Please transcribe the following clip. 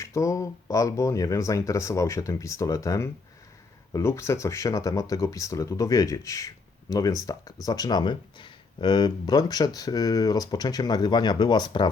Kto albo, nie wiem, zainteresował się tym pistoletem lub chce coś się na temat tego pistoletu dowiedzieć. No więc tak, zaczynamy. Broń przed rozpoczęciem nagrywania była sprawdzana.